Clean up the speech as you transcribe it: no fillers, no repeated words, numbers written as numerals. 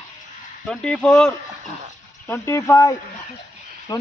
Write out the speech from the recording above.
24, 25.